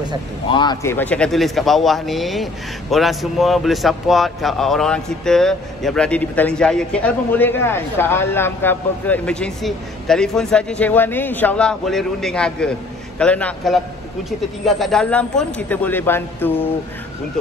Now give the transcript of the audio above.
Satu. Ah, okey, Pakcik akan tulis kat bawah ni. Orang semua boleh support orang-orang kita yang berada di Petaling Jaya. KL pun boleh kan? Shah Alam ke apa ke, emergency. Telefon saja Cik Wan ni, insyaAllah boleh runding harga. Kalau kunci tertinggal kat dalam pun kita boleh bantu untuk.